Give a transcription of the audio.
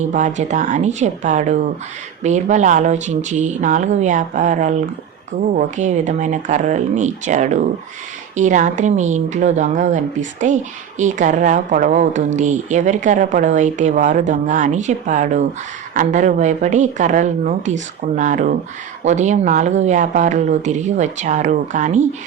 బాధ్యత అని చెప్పాడు. బీర్బల్ ఆలోచించి నాలుగు వ్యాపారాలకు ఒకే విధమైన కర్రల్ని ఇచ్చాడు. ఈ రాత్రి మీ ఇంట్లో దొంగ కనిపిస్తే ఈ కర్ర పొడవవుతుంది. ఎవరి కర్ర పొడవైతే వారు దొంగ అని చెప్పాడు. అందరూ భయపడి కర్రలను తీసుకున్నారు. ఉదయం నాలుగు వ్యాపారులు తిరిగి వచ్చారు. కానీ